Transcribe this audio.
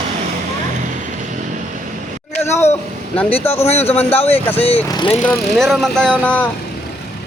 Ano, nandito ako ngayon sa Mandaue kasi meron man tayo na.